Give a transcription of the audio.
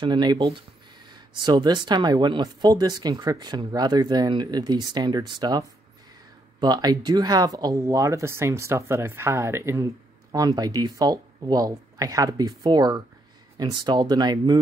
Enabled. So this time I went with full disk encryption rather than the standard stuff. But I do have a lot of the same stuff that I've had on by default. Well, I had it before installed, and I